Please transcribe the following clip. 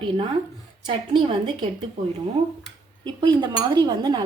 அப்படின்னா சட்னி வந்து கெட்டு போயிடும். இப்போ இந்த மாதிரி வந்து